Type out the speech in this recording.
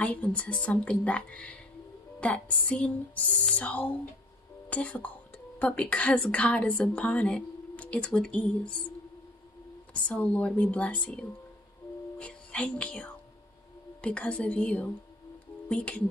Life into something that seems so difficult, but because God is upon it, it's with ease. So, Lord, we bless you. We thank you. Because of you, we can